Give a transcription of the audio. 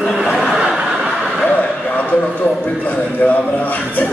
Hele, já to do toho pytle nedělám rád.